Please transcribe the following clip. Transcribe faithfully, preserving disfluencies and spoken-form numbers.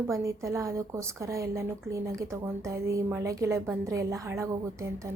ಬಂದಿತ್ತಲ್ಲ, ಅದಕ್ಕೋಸ್ಕರ ಎಲ್ಲನೂ ಕ್ಲೀನಾಗಿ ತೊಗೊತಾ ಇದ್ವಿ. ಈ ಮಳೆ ಗಿಳೆ ಬಂದರೆ ಎಲ್ಲ ಹಾಳಾಗೋಗುತ್ತೆ ಅಂತ.